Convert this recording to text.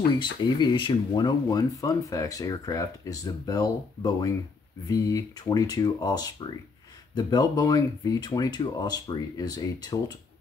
Week's Aviation 101 Fun Facts aircraft is the Bell Boeing V-22 Osprey. The Bell Boeing V-22 Osprey is a tilt